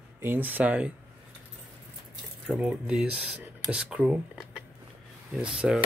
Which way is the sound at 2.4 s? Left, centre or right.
Centre.